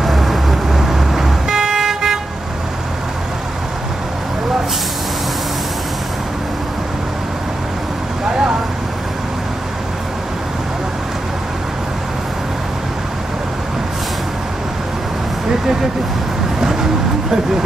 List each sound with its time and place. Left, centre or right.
0.0 s vehicle: centre
8.3 s vehicle: centre